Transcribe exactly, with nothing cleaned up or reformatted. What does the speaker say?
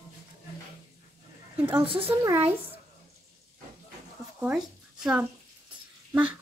And also some rice, of course. So, ma.